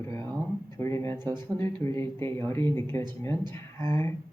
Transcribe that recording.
돌리면서 손을 돌릴 때 열이 느껴지면 잘.